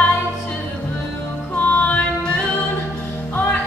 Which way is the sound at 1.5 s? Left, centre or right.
Left.